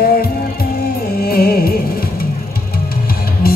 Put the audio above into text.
悲。